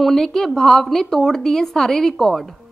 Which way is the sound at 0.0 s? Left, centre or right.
Centre.